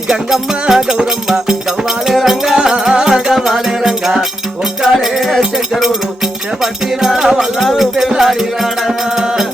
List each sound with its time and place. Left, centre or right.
0.1 s music: centre